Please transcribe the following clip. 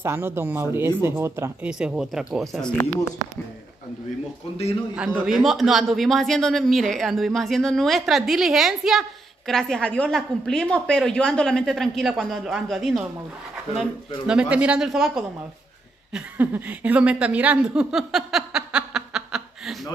Sano, don Mauri, esa es otra cosa. Salimos, anduvimos con Dino y anduvimos haciendo, mire, anduvimos haciendo nuestra diligencia. Gracias a Dios las cumplimos, pero yo ando la mente tranquila cuando ando a Dino, don Mauri. No me esté mirando el sobaco, don Mauri. Eso me está mirando. No.